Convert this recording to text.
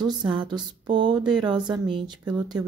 Usados poderosamente pelo Teu